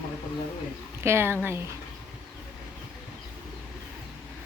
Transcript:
Makipaglaro eh. Kaya nga eh.